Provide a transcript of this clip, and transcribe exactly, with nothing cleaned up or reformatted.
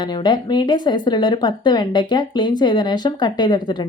ഞാനിവിടെ മീഡിയം സൈസിലുള്ള ഒരു പത്ത് വെണ്ടയ്ക്ക ക്ലീൻ ചെയ്തതിനു ശേഷം കട്ട് ചെയ്തെടുത്തിട്ടുണ്ട്.